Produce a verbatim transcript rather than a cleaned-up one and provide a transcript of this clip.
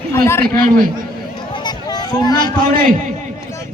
मस्त खेळाडू आहे सोमनाथ पावडे.